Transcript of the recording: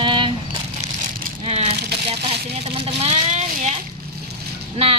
Nah, seperti apa hasilnya teman-teman ya. Nah,